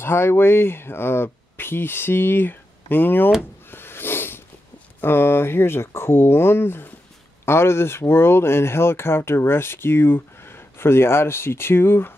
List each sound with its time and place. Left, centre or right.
0.0 s speech: left
3.7 s a sound: left
5.0 s speech: left